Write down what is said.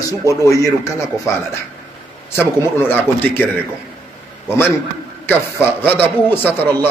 Suɓo ɗoo yeru kala ko faalaɗaa. Sabu ko moɗunoɗaa kon tikkere nden kon. Wa man kaffa ghadabuhu satara Allah.